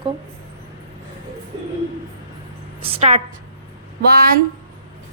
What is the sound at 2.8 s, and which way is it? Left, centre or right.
Speech, right.